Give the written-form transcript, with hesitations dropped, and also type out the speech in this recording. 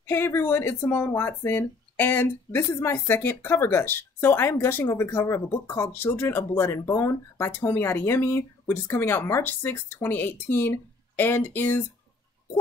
Hey everyone, it's Simone Watson, and this is my second cover gush. So I am gushing over the cover of a book called Children of Blood and Bone by Tomi Adeyemi, which is coming out March 6th, 2018, and is